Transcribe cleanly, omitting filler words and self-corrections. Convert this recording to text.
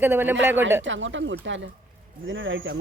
പൊന്നമ്പിളെ കൊണ്ട്. അങ്ങോട്ടങ്ങ് വിട്ടാലോ, ഇതിനോട് അഴിച്ച്.